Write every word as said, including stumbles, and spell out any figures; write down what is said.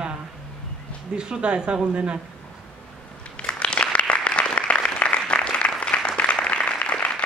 Disfruta dezagun denak.